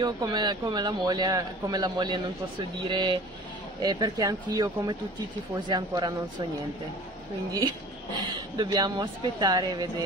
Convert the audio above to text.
Io come la moglie non posso dire, perché anch'io come tutti i tifosi ancora non so niente, quindi dobbiamo aspettare e vedere.